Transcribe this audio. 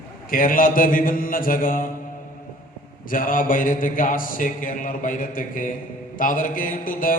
কেরালাতে বিভিন্ন জায়গা যারা বাইরে থেকে আসছে, কেরালার বাইরে থেকে, তাদেরকে একটু দয়া।